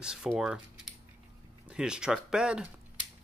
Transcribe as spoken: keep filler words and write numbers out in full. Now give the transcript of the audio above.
For his truck bed.